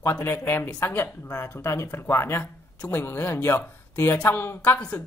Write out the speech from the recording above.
qua Telegram để xác nhận và chúng ta nhận phần quà nhá. Chúc mừng mọi người rất là nhiều. Thì trong các cái sự